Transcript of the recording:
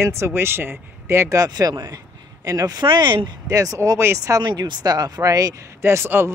Intuition, that gut feeling. And a friend that's always telling you stuff, right? That's